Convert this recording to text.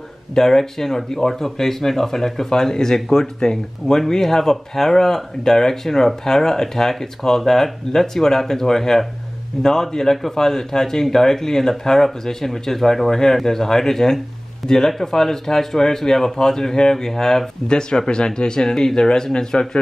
Direction or the ortho placement of electrophile is a good thing. When we have a para direction or a para attack, it's called that. Let's see what happens over here. Now the electrophile is attaching directly in the para position, which is right over here. There's a hydrogen. The electrophile is attached over here, so we have a positive here. We have this representation, the resonance structure.